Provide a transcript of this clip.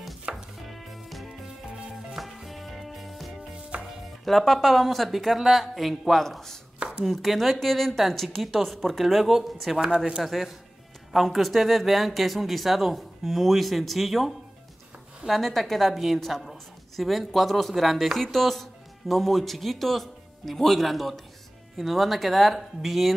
La papa vamos a picarla en cuadros, que no queden tan chiquitos porque luego se van a deshacer. Aunque ustedes vean que es un guisado muy sencillo, la neta queda bien sabroso. Si ven, cuadros grandecitos, no muy chiquitos ni muy grandotes. Y nos van a quedar bien.